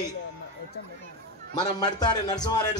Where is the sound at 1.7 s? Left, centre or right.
Centre.